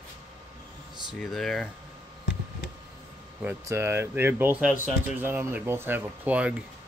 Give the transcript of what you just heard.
See there. But they both have sensors in them. They both have a plug.